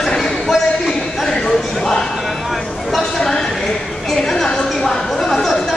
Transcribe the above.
回避咱的劳基法，北下咱一个，因为咱若劳基法，无咱嘛做一。